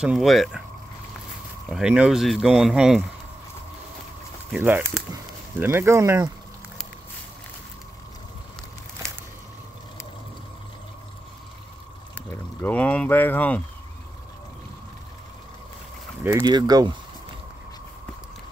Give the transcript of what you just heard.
And wet. Well, he knows he's going home. He's like, let me go now. Let him go on back home. There you go.